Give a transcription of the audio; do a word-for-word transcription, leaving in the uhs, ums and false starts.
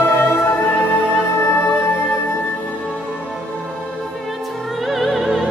Wer